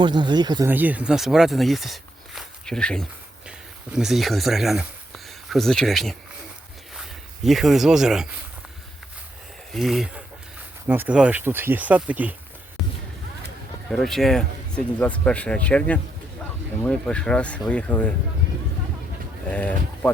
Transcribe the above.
Можна заїхати, насобирати, наїстись черешень. От ми заїхали, зараз глянемо, що це за черешні. Їхали з озера і нам сказали, що тут є сад такий. Коротше, сьогодні 21 червня, і ми перший раз виїхали купати.